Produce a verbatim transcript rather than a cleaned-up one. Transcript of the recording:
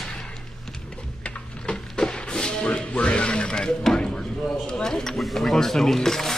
Where, where are you at on your body, Martin? What? Close to knees.